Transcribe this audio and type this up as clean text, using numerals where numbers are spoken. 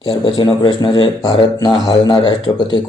ત્યાર પછીનો પ્રશ્ન છે, ભારતના હાલના રાષ્ટ્રપતિ.